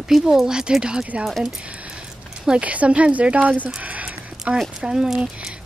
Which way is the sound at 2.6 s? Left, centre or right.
Right.